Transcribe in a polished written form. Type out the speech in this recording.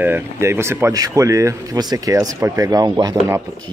E aí você pode escolher o que você quer. Você pode pegar um guardanapo aqui.